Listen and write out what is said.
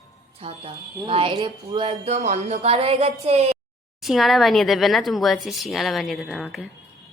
ছাতা। বাইরে পুরো একদম অন্ধকার হয়ে গেছে। সিঙ্গারা বানিয়ে দেবে না? তুমি বলেছি সিঙ্গারা বানিয়ে দেবে আমাকে।